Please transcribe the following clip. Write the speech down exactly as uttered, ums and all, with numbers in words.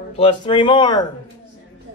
Plus three more.